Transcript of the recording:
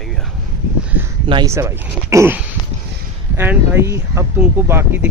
Nice है भाई। And भाई अब तुमको बाकी।